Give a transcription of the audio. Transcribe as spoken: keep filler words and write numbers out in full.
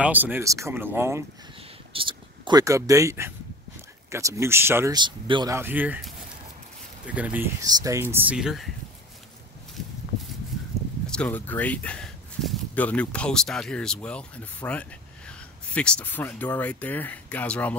House, and it is coming along. Just a quick update. Got some new shutters built out here. They're gonna be stained cedar. That's gonna look great. Build a new post out here as well in the front. Fix the front door right there. Guys are almost